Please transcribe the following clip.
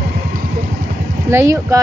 Layo ka.